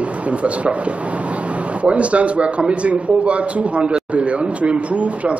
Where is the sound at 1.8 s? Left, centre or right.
Right.